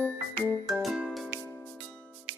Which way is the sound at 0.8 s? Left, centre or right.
Centre.